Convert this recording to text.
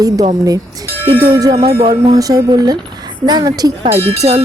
এই দম নে। কিন্তু ওই যে আমার বর মহাশয় বললেন, না না ঠিক পারবি, চল।